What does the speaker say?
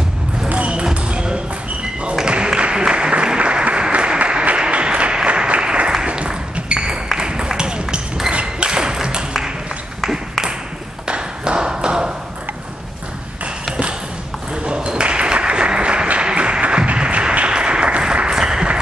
Love.